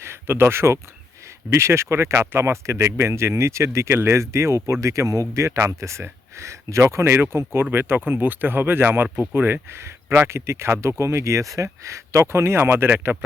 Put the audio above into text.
তো দর্শক, বিশেষ করে কাতলা মাছকে দেখবেন যে নিচের দিকে লেজ দিয়ে উপর দিকে মুখ দিয়ে টানতেছে। যখন এরকম করবে তখন বুঝতে হবে যে আমার পুকুরে প্রাকৃতিক খাদ্য কমে গিয়েছে। তখনই আমাদের একটা